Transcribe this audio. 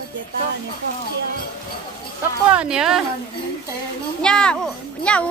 Có qua nè. Nhà.